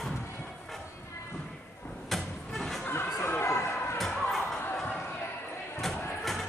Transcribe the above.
Написали.